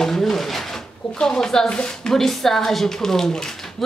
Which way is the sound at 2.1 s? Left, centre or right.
Centre.